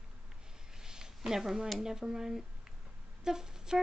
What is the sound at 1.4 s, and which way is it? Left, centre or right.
A woman's voice, centre.